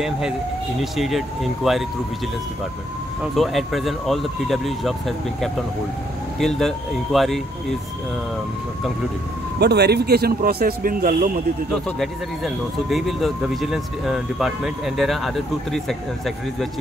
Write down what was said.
Has initiated inquiry through vigilance department. So at present all the PW jobs has been kept on hold till the inquiry is concluded. But verification process been जाल्लो मदीं? No, so that is the reason. No, so they will, the vigilance department, and there are other 2-3 secretaries which.